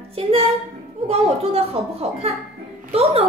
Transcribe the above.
现在不管我做的好不好看，都能。